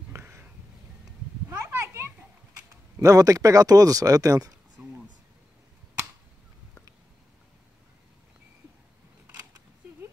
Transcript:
Vai, pai, tenta. Não, eu vou ter que pegar todos, aí eu tento. São 11.